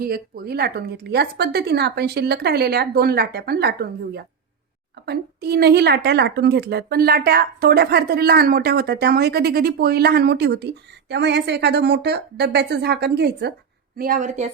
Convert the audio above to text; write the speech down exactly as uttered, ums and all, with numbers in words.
ही एक पोळी लाटून घेतली. याच पद्धतीनं आपण शिल्लक राहिलेल्या दोन लाट्या पण लाटून घेऊया. आपण तीनही लाट्या लाटून घेतल्यात, पण लाट्या थोड्याफार तरी लहान मोठ्या होतात, त्यामुळे कधी कधी पोळी लहान मोठी होती. त्यामुळे असं एखादं मोठं डब्याचं झाकण घ्यायचं आणि यावरती.